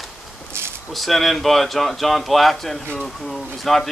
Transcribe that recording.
Was sent in by John Blackton, who is not